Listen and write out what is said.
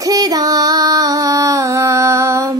Ram.